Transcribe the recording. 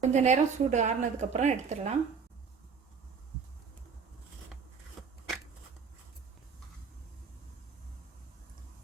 கொஞ்சம் நேரம் சூடு ஆறுனதுக்கப்புறம் எடுத்துடலாம்.